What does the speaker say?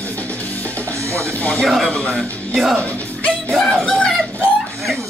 Want this point Neverland. Yeah. Yeah. He was